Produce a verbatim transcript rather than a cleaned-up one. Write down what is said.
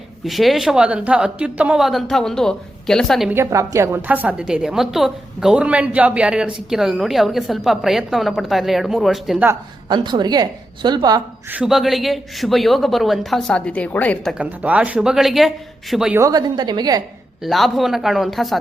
ವಿಶೇಷವಾದಂಥ ಅತ್ಯುತ್ತಮವಾದಂಥ ಒಂದು ಕೆಲಸ ನಿಮಗೆ ಪ್ರಾಪ್ತಿಯಾಗುವಂತಹ ಸಾಧ್ಯತೆ ಇದೆ. ಮತ್ತು ಗೌರ್ಮೆಂಟ್ ಜಾಬ್ ಯಾರ್ಯಾರು ಸಿಕ್ಕಿರಲ್ಲ ನೋಡಿ, ಅವರಿಗೆ ಸ್ವಲ್ಪ ಪ್ರಯತ್ನವನ್ನು ಪಡ್ತಾ ಇದ್ರೆ ಎರಡು ಮೂರು ವರ್ಷದಿಂದ ಅಂಥವರಿಗೆ ಸ್ವಲ್ಪ ಶುಭಗಳಿಗೆ ಶುಭಯೋಗ ಬರುವಂತಹ ಸಾಧ್ಯತೆ ಕೂಡ ಇರ್ತಕ್ಕಂಥದ್ದು. ಆ ಶುಭಗಳಿಗೆ ಶುಭ ಯೋಗದಿಂದ ನಿಮಗೆ ಲಾಭವನ್ನು ಕಾಣುವಂತಹ ಸಾಧ್ಯತೆ.